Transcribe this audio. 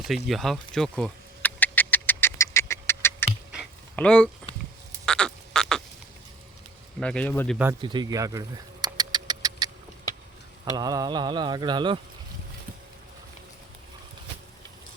થઈ ગયો હાવ ચોખ્ખો. હાલો, બાકી જો બધી ભાગતી થઈ ગઈ આગળ. હાલો હાલો હાલો હાલો, આગળ હાલો.